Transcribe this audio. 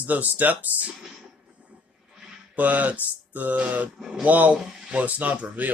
Those steps, but the wall was not revealed.